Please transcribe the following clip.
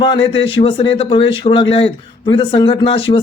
नेते शिवसेनेत प्रवेश करू लागले आहेत. विविध संघटना.